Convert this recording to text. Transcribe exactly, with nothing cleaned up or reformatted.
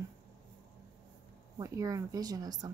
What your envision of something.